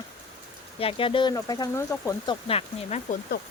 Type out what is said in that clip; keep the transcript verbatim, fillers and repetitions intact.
อยากจะเดินออกไปทางนู้นก็ฝนตกหนักเห็นไหมฝนตก